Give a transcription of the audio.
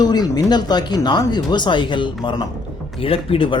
மின்னல் தாக்கி 4 விவசாயிகள் மரணம். இழப்பீடு.